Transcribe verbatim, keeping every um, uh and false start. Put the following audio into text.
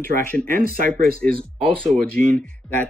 Interaction, and Cypress is also a gene that